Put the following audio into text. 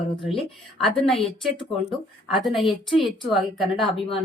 ಬರೋದ್ರಲ್ಲಿ ಅದನ್ನ ಎಚ್ಚೆತ್ತುಕೊಂಡು ಅದನ್ನ ಹೆಚ್ಚು ಹೆಚ್ಚು ಆಗಿ ಕನ್ನಡ ಅಭಿಮಾನ.